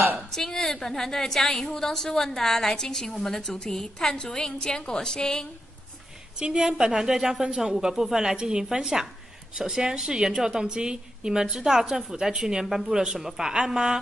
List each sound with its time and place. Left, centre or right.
0.3 s a woman's voice: centre
6.3 s a woman's voice: centre